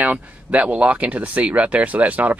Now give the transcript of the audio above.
That will lock into the seat right there, so that's not a